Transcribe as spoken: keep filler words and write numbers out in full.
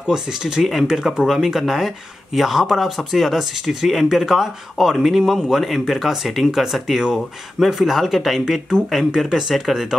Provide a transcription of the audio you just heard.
आपको sixty three ampere का programming करना है। यहाँ पर आप सबसे ज़्यादा sixty three ampere का और minimum one ampere का सेटिंग कर सकते हो। मैं फिलहाल के टाइम पे टू एम्पियर पे सेट कर देता हूँ।